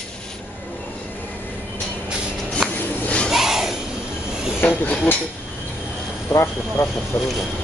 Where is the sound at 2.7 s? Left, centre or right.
Left.